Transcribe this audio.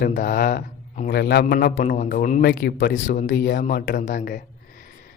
இருந்தால் அவங்கள எல்லாம் என்ன பண்ணுவாங்க? உண்மைக்கு பரிசு வந்து ஏமாற்றம் தாங்க.